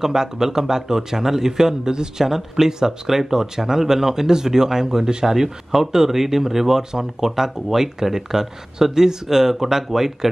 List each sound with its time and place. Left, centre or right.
0.0 s speech: centre